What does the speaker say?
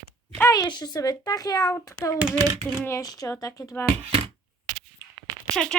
A jeszcze sobie takie autko użyję w tym mieście, o takie dwa. Trzecia.